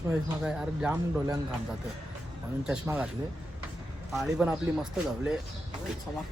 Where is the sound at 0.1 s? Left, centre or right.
Centre.